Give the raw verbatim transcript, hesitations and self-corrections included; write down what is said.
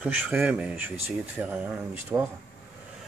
Que je ferai, mais je vais essayer de faire un, une histoire.